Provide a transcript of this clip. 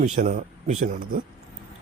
മെഷീനാണിത്.